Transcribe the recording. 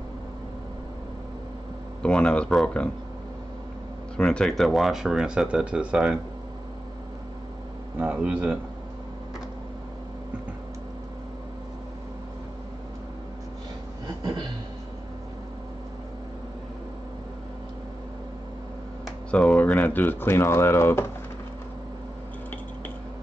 The one that was broken. So we're going to take that washer, we're going to set that to the side, not lose it. So what we're going to have to do is clean all that out.